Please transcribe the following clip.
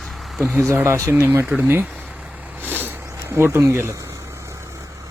पण ही झाडं अशी नेमॅटोडनी ओटून गेलं.